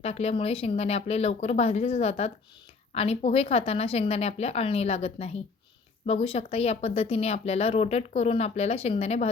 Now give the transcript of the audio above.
टाकल्यामुळे शेंगदाणे आपले लवकर भाजले जातात आणि पोहे खाताना शेंगदाणे आपल्या आळणी लागत नाही. बघू शकता, या पद्धतीने आपल्याला रोटेट करून आपल्याला शेंगदाणे.